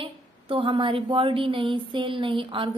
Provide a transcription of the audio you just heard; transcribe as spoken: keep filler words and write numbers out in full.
तो हमारी बॉडी नहीं, सेल नहीं, ऑर्गन।